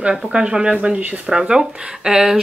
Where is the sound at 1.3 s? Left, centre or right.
Centre.